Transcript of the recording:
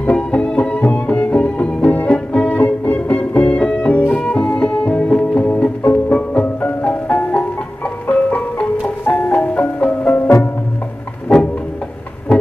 (no speech)